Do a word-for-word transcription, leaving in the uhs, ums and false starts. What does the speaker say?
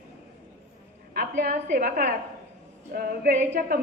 आपल्या सेवा काळात अ, वेळेच्या कम.